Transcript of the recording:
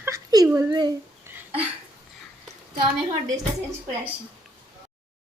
কি বলবে? তো আমি এখন ড্রেসটা চেঞ্জ করে আসি।